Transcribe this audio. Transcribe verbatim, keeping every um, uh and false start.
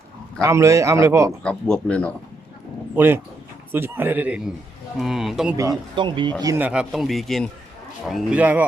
อ้ำเลยอ้ำเลยพ่อ กับบวบเลยเนาะ โอ้นี่สุดยอดเลยดิ อืม อืมต้องบีต้องบีกินนะครับ ต้องบีกิน ของ สุดยอดพ่อ